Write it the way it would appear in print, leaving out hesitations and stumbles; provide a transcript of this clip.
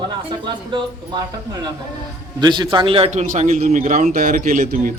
मला असा क्लास कुठं महाराष्ट्रात मिळणार नाही. जशी चांगली आठवण सांगेल तुम्ही, ग्राउंड तयार केले तुम्ही.